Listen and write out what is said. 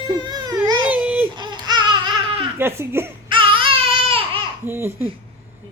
Kasi.